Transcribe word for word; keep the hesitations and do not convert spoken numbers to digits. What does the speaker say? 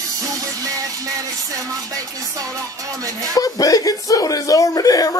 Who with mathematics and my baking soda Arm and Hammer. My baking soda is Arm and Hammer.